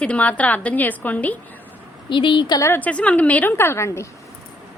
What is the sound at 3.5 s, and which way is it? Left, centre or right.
Speech, left.